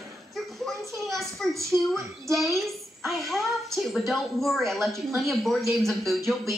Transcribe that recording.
You're quarantining us for 2 days? I have to, but don't worry. I left you plenty of board games and food. You'll be